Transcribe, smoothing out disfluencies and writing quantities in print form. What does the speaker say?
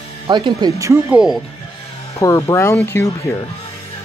I can pay 2 gold per brown cube here.